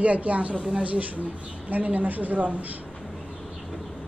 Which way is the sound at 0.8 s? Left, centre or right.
Right.